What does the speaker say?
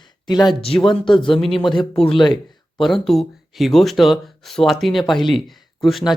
तिला जिवंत जमिनीमध्ये पुरलंय. परंतु ही गोष्ट स्वातीने पाहिली. कृष्णा.